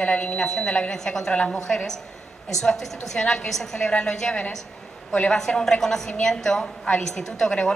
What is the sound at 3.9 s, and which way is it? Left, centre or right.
Speech, left.